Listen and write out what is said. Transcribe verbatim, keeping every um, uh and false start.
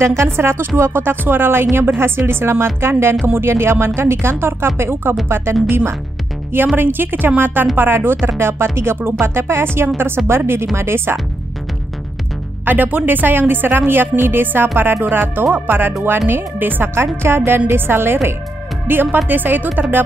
Sedangkan seratus dua kotak suara lainnya berhasil diselamatkan dan kemudian diamankan di kantor K P U Kabupaten Bima. Ia merinci Kecamatan Parado terdapat tiga puluh empat T P S yang tersebar di lima desa. Adapun desa yang diserang yakni Desa Parado Rato, Paradowane, Desa Kanca, dan Desa Lere. Di empat desa itu terdapat